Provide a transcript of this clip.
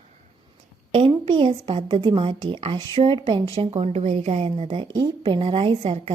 NPS പദ്ധതി മാറ്റി assured pension കൊണ്ടുവരിക എന്നത് ഈ പിണറായി സർക്കാർ.